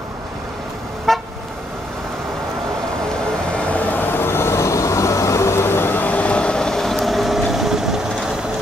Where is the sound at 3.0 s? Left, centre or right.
Centre.